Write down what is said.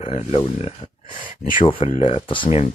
لو نشوف التصميم.